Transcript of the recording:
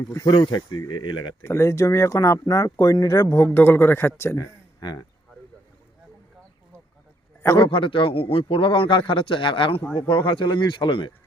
সরেও থাকছি এই এলাকার থেকে। তাহলে এই জমি এখন আপনার কৈনিরে ভোগ দখল করে খাচ্ছেন। হ্যাঁ, এখন খাটাচ্ছে ওই প্রভাব এখন কার খাটাচ্ছে? এখন প্রভাব খাটাচ্ছে হলো মীর সালমের।